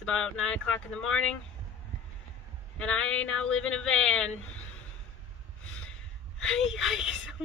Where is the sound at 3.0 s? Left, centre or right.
Left.